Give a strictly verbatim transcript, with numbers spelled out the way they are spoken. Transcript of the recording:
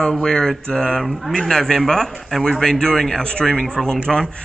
We're at um, mid-November and we've been doing our streaming for a long time.